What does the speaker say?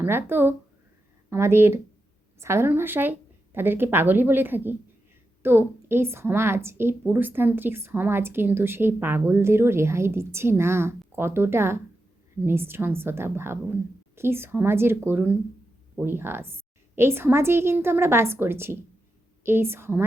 আমরা তো আমাদের সাধারণ ভাষায় তাদেরকে পাগলই বলে থাকি। তো এই সমাজ, এই পুরুষতান্ত্রিক সমাজ কিন্তু সেই পাগলদেরও রেহাই দিচ্ছে না। কতটা নৃশংসতা ভাবুন, কি সমাজের করুণ পরিহাস। এই সমাজেই কিন্তু আমরা বাস করছি। এই সমাজ।